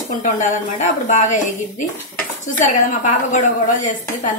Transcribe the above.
ఉండాలన్నమాట. అప్పుడు బాగా ఎగిద్ది. చూసారు కదా, మా పాప గొడవ గొడవ చేస్తుంది తను.